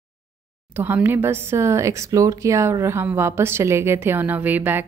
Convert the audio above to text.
तो हमने बस एक्सप्लोर किया और हम वापस चले गए थे on a way back.